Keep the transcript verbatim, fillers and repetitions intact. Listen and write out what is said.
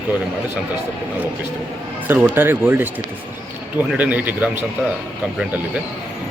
Recovery ಮಾಡಿ ಸಂತ್ರಸ್ತರಿಗೆ ನಾವು ಒಪ್ಪಿಸ್ತೇವೆ. ಸರ್, ಒಟ್ಟಾರೆ ಗೋಲ್ಡ್ ಎಷ್ಟಿತ್ತು sir? Two hundred and eighty grams ಅಂತ ಕಂಪ್ಲೇಂಟಲ್ಲಿದೆ.